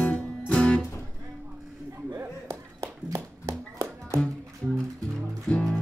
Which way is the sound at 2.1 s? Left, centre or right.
Right.